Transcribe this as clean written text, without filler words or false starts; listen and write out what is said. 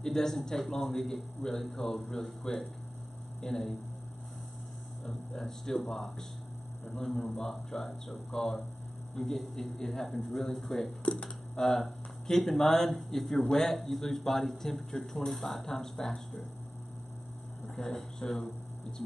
It doesn't take long to get really cold really quick in a steel box, aluminum box, right? So car, you get it, it happens really quick. Keep in mind, if you're wet, you lose body temperature 25 times faster. Okay, so it's